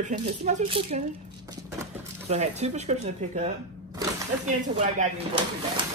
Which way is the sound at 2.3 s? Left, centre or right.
Right.